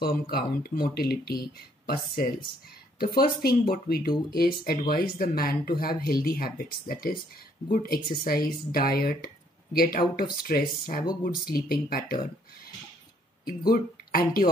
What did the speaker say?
Sperm count, motility, pus cells. The first thing what we do is advise the man to have healthy habits, that is good exercise, diet, get out of stress, have a good sleeping pattern, good antioxidant.